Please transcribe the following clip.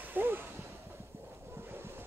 Woo.